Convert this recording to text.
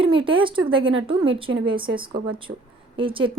మీ టేస్ట్కి తగినట్టు మిర్చిని వేసేసుకోవచ్చు. ఈ చట్నీ.